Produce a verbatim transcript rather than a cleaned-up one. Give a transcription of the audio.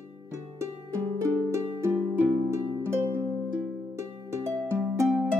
(no speech)